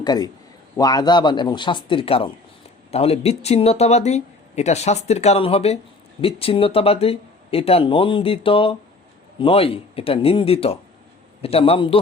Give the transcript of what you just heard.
কারী, ওয়া আযাবান এবং শাস্তির কারণ। তাহলে বিচ্ছিন্নতাবাদী এটা শাস্তির কারণ হবে, বিচ্ছিন্নতাবাদী এটা নন্দিত নয়, এটা নিন্দিত, এটা মামদুহ।